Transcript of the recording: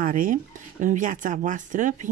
În viața voastră.